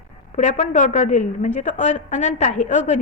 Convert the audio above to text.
पुढे आपण dot dot दिलेली, म्हणजे तो अनंत आहे, अगणित.